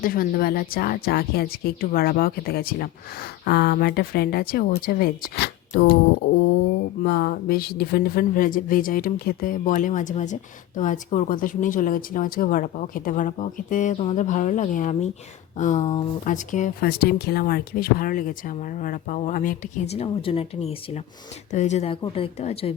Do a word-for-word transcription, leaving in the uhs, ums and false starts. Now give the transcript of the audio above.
তো সন্ধ্যাবেলা চা চা খেয়ে আজকে একটু বড়াপাও খেতে গেছিলাম। আমার একটা ফ্রেন্ড আছে, ও হচ্ছে ভেজ, তো ও বেশ different different veg veg item খেতে বলে মাঝে মাঝে। তো আজকে ওর কথা শুনেই চলে গেছিলাম আজকে বড়াপাও খেতে। বড়াপাও খেতে তোমাদের ভালো লাগে? আমি আজকে ফার্স্ট টাইম খেলাম আর কি, বেশ ভালো লেগেছে আমার বড়াপাও। আমি একটা খেয়েছিলাম, ওর জন্য একটা নিয়ে এসেছিলাম। তো এই যে দেখো, ওটা দেখতে পাচ্ছ? ওই।